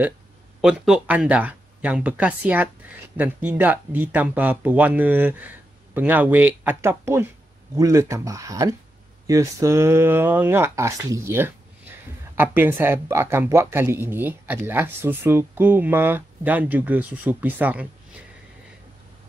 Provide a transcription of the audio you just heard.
Untuk anda yang berkhasiat dan tidak ditambah pewarna, pengawet ataupun gula tambahan, ia sangat asli ya. Apa yang saya akan buat kali ini adalah susu kurma dan juga susu pisang.